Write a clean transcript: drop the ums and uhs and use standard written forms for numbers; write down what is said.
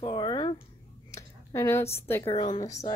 Far. I know it's thicker on this side.